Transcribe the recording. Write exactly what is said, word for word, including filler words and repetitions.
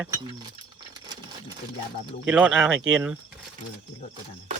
อืมเป็นยาบำรุง กินรสเอาให้กิน เออกินรสตัวนั้นน่ะ